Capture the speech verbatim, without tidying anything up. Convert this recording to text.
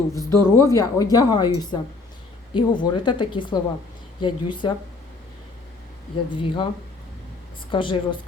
В здоров'я одягаюся. І говорите такі слова. Ядюся, Ядвіга, скажи, розкажи.